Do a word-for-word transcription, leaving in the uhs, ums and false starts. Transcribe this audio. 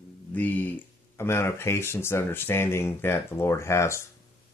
The amount of patience and understanding that the Lord has.